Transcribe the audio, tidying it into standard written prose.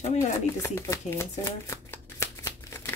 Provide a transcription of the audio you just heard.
Show me what I need to see for Cancer.